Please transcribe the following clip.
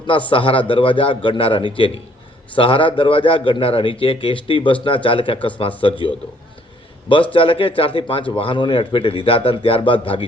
સહારા દરવાજા ગડનારા નીચેની સહારા દરવાજા ગડનારા નીચે એક એસટી બસના ચાલકે અકસ્માત સર્જ્યો હતો. બસ ચાલકે 4થી 5 વાહનોને અડફેટે લીધા હતા અને ત્યારબાદ ભાગી.